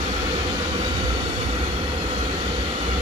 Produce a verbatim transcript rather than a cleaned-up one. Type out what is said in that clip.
(no speech)